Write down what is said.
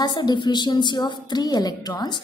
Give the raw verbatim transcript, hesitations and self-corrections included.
Has a deficiency of three electrons.